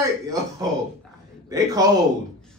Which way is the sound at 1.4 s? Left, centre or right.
Centre.